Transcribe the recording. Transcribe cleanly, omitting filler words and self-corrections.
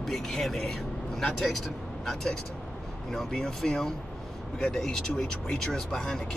Big heavy. I'm not texting. Not texting. You know, I'm being filmed. We got the H2H waitress behind the